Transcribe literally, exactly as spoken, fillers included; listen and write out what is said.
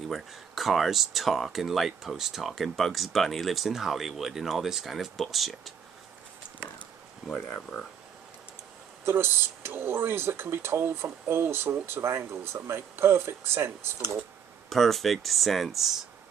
Where cars talk and light posts talk and Bugs Bunny lives in Hollywood and all this kind of bullshit. Yeah, whatever. There are stories that can be told from all sorts of angles that make perfect sense from all Perfect sense.